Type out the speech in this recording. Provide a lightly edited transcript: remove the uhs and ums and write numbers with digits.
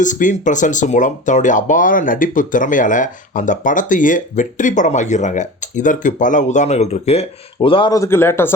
Screen presence மூலம் தன்னுடைய அபார நடிப்பு திறமையால் அந்த படத்தையே வெற்றி படமாக்கிடுறாங்க. இதற்கு பல உதாரணங்கள் இருக்குது. உதாரணத்துக்கு லேட்டஸ்டாக